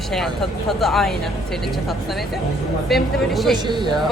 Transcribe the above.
Şey yani tadı aynı. Trileçe tatlısına benziyor. Benimki de böyle şey, Bu da şey ya.